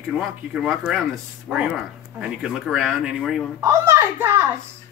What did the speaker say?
You can walk around this where you are, and you can look around anywhere you want. Oh my gosh!